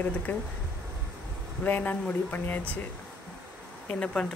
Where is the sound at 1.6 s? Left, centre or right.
Left.